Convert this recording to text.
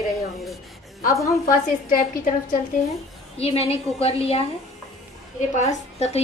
रहे होंगे। अब हम फर्स्ट स्टेप की तरफ चलते हैं। ये मैंने कुकर लिया है, मेरे पास।